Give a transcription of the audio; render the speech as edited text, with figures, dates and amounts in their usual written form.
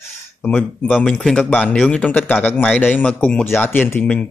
Và mình khuyên các bạn nếu như trong tất cả các máy đấy mà cùng một giá tiền thì mình.